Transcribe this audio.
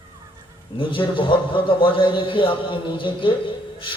নিজের ভদ্রতা বজায় রেখে আপনি নিজেকে।